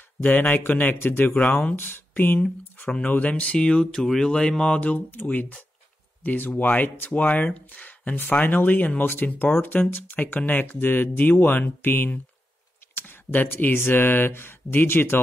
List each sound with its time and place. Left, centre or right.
0.2 s speech: left
1.8 s speech: left
2.9 s speech: left
4.9 s speech: left